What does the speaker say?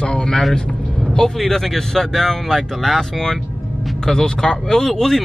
All that matters. Hopefully it doesn't get shut down like the last one, because those cars, it wasn't even